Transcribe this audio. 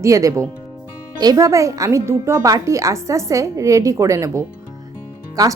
দিয়ে দেব। এইভাবে আমি দুটো বাটি আস্তে আস্তে রেডি করে নেব।